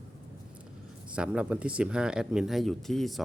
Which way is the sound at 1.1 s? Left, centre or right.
Centre.